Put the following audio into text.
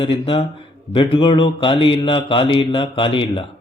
ಬೆಡ್ಗಳು ಖಾಲಿ ಇಲ್ಲ, ಖಾಲಿ ಇಲ್ಲ, ಖಾಲಿ ಇಲ್ಲ.